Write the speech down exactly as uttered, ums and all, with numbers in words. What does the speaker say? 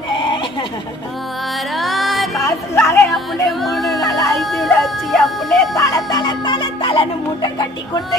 காசுக்காக என் பிள்ளைய மூணு நாள் ஐசியூல வச்சு என் பிள்ளைய தலை தலை தலை தலைன்னு மூட்டை கட்டி கொடுத்து.